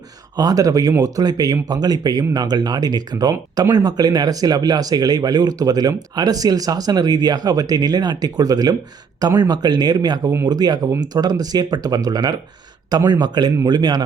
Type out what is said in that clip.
ஆதரவையும் ஒத்துழைப்பையும் பங்களிப்பையும் நாங்கள் நாடி நிற்கின்றோம். தமிழ் மக்களின் அரசியல் அபிலாசைகளை வலியுறுத்துவதிலும் அரசியல் சாசன ரீதியாக அவற்றை நிலைநாட்டிக் கொள்வதிலும் தமிழ் மக்கள் நேர்மையாகவும் உறுதியாகவும் தொடர்ந்து செயற்பட்டு வந்துள்ளனர். தமிழ் மக்களின் முழுமையான